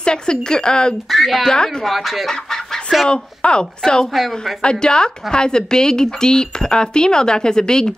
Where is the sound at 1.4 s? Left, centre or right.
Centre.